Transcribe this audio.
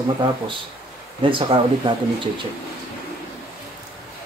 Matapos. Then saka ulit natin i-check.